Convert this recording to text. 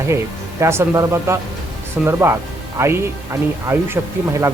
आहे. त्या संदर्भात आई आणि आयुशक्ती महिला.